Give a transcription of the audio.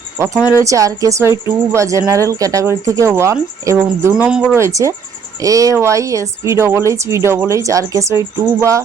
প্রথমে রয়েছে RKSY 2 বা জেনারেল ক্যাটাগরি থেকে 1 এবং 2 নম্বর রয়েছে AY SPHH PHH RKSY 2 বা।